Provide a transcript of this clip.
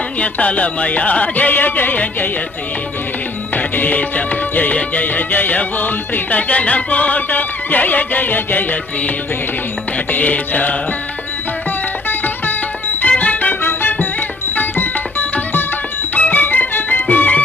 పుణ్యస్థలమయా జయ జయ జయ శ్రీ వెంకటేశ జయ జయ జయ ఓం త్రిత జన పోష జయ జయ జయ శ్రీ వెంకటేశ.